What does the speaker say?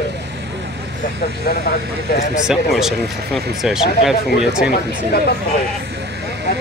25 خرفان 25,250.